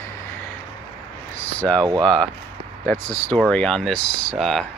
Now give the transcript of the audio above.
So that's the story on this.